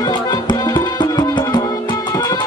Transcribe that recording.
(no speech)